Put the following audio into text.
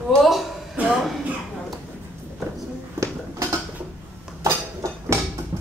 Oh.